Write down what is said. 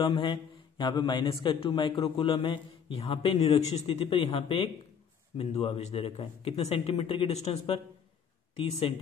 है, यहाँ पे -2 माइक्रोकूलम है, यहाँ पे निरक्षीय स्थिति पर यहाँ पे एक बिंदु आवेश दे रखा है। कितने सेंटीमीटर के डिस्टेंस पर? 30 सेंटीमीटर।